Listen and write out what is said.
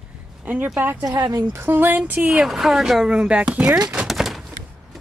And you're back to having plenty of cargo room back here.